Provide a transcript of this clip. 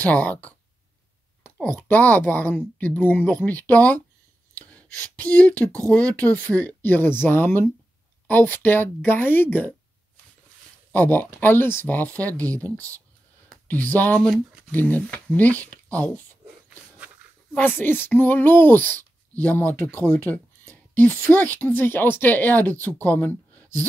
Tag, auch da waren die Blumen noch nicht da, spielte Kröte für ihre Samen auf der Geige. Aber alles war vergebens. Die Samen gingen nicht auf. Was ist nur los? Jammerte Kröte. Die fürchten sich, aus der Erde zu kommen.